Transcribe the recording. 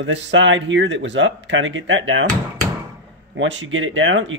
This side here that was up, kind of get that down. Once you get it down, you